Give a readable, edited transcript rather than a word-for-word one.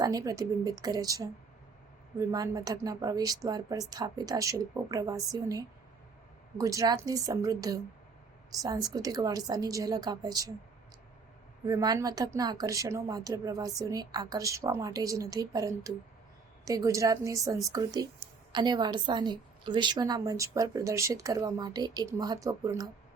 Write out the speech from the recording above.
પ્રતિબિંબિત કરે છે. વિમાન મથકના પ્રવેશદ્વાર પર સ્થાપિત આ શિલ્પો પ્રવાસીઓને ગુજરાતની સમૃદ્ધ સાંસ્કૃતિક વારસાની ઝલક આપે છે. વિમાન મથકના આકર્ષણો માત્ર પ્રવાસીઓને આકર્ષવા માટે જ નથી, પરંતુ તે ગુજરાતની સંસ્કૃતિ અને વારસાને વિશ્વના મંચ પર પ્રદર્શિત કરવા માટે એક મહત્વપૂર્ણ.